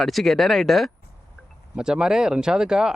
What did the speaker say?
അടിച്ച് കയറ്റാനായിട്ട്. മച്ചന്മാരെ, റിൻഷാദ്